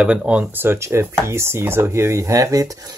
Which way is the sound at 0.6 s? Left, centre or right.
Right.